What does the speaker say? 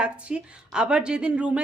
রাখছি। আবার যেদিন রুমে।